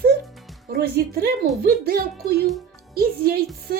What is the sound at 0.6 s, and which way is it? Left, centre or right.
Speech, right.